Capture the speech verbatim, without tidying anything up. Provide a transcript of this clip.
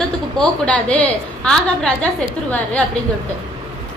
யுத்தத்துக்கு போக கூடாது, ஆகாப் ராஜா செத்துருவாரு அப்படின்னு சொல்லிட்டு.